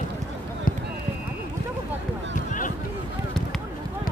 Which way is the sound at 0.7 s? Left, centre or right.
Left.